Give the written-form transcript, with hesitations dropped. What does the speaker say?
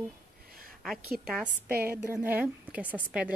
Aqui tá as pedras, né? Porque essas pedras